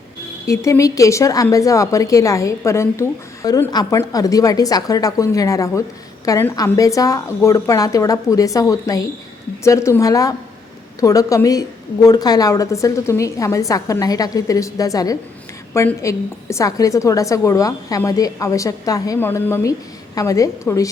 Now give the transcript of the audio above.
इथे मी केशर आंब्याचा वापर केला आहे, परंतु वरून आपण अर्धी वाटी साखर टाकून घेणार आहोत, कारण आंब्याचा गोडपणा तेवढा पुरेसा होत नाही. जर तुम्हाला थोडं कमी गोड खायला आवडत असेल तर तुम्ही ह्यामध्ये साखर नाही टाकली तरीसुद्धा चालेल, पण एक साखरेचा थोडासा गोडवा ह्यामध्ये आवश्यकता आहे, म्हणून मग मी ह्यामध्ये थोडीशी.